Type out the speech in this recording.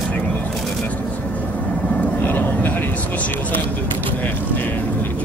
チングの存在ですか？やはり少し抑えるということで、